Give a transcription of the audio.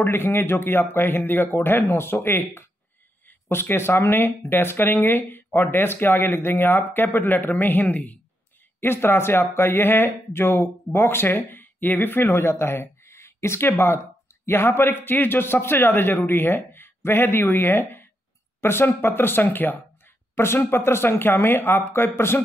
लिखेंगे, जो कि आपका हिंदी का कोड है 901। उसके सामने डैश करेंगे और डैश के आगे लिख देंगे आप कैपिटल लेटर में हिंदी। इस तरह से आपका यह जो बॉक्स है ये भी फिल हो जाता है। इसके बाद यहाँ पर एक चीज़ जो सबसे ज़्यादा ज़रूरी है वह दी हुई है प्रश्न पत्र संख्या। प्रश्न पत्र संख्या में आपका प्रश्न